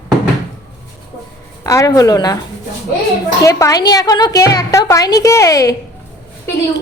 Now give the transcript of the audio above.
আর হলো না। কে পায়নি এখনো? কে একটাও পায়নি? কে? পিগলু।